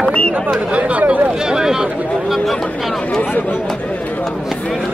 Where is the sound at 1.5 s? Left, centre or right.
Centre.